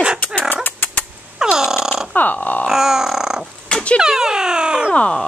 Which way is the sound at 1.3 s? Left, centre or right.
Centre.